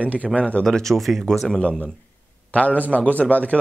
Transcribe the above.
انت كمان هتقدري تشوفي جزء من لندن. تعالوا نسمع الجزء اللي بعد كده.